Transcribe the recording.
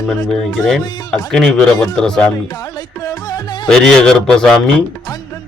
நினைக்கிறேன். அக்கினி வீரபத்திரசாமி, பெரிய கருப்பசாமி.